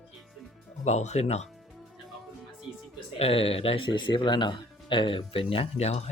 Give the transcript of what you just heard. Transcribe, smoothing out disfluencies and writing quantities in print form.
เบาขึ้นเนาะ จะเบาขึ้นมา 40% เออ ได้ 40 แล้วเนาะ เออ เป๋นหยัง เดี๋ยว